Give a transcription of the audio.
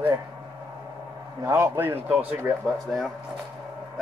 There. You know, I don't believe in throwing cigarette butts down.